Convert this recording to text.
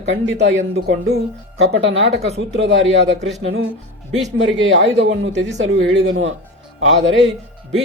ಖಂಡಿತ ಎಂದುಕೊಂಡು ಕಪಟ ನಾಟಕ ಸೂತ್ರಧಾರಿಯಾದ ಕೃಷ್ಣನು ಭೀಷ್ಮರಿಗೆ ಆಯುಧವನ್ನು ತ್ಯಜಿಸಲು ಹೇಳಿದನು. ಆದರೆ.